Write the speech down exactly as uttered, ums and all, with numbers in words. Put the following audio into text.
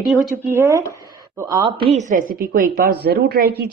Ready हो चुकी है। तो आप भी इस रेसिपी को एक बार ज़रूर ट्राई कीजिए।